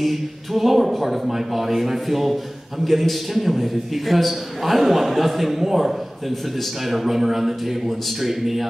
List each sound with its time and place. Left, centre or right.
0.0 s a man's voice: centre